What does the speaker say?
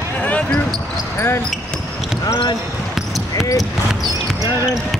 2, 10, 9, 8, 7.